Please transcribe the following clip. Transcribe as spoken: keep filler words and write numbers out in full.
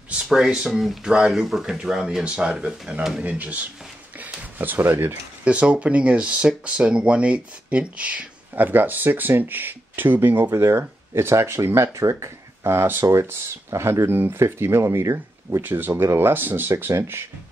Spray some dry lubricant around the inside of it and on the hinges. That's what I did. This opening is six and one eighth inch. I've got six inch tubing over there. It's actually metric, uh, so it's a hundred and fifty millimeter, which is a little less than six inch.